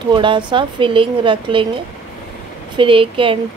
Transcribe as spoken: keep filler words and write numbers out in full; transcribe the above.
थोड़ा सा फिलिंग रख लेंगे। फिर एक एंड।